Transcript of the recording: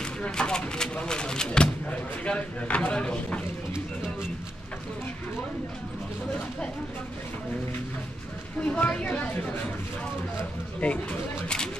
You're unswappable, but I will. You got it. You got it. 8.